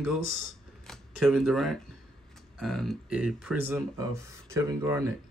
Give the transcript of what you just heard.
Ingles, Kevin Durant, and a prism of Kevin Garnett.